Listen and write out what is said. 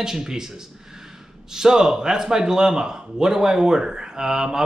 Pieces. So that's my dilemma. What do I order? I